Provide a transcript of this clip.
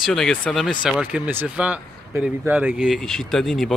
Che è stata messa qualche mese fa per evitare che i cittadini